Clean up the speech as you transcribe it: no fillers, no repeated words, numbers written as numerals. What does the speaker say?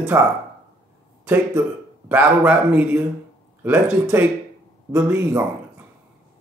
Top. Take the battle rap media. Let's just take the league owners.